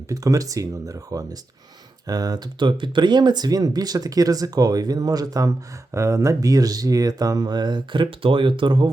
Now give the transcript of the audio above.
Під комерційну нерухомість. Тобто підприємець, він більше такий ризиковий, він може там на біржі, там криптою торгувати.